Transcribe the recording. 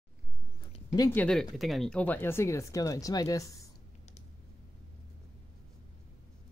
元気が出る絵手紙、大場康之です。今日の一枚です。